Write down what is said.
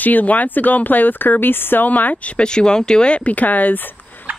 She wants to go and play with Kirby so much, but she won't do it because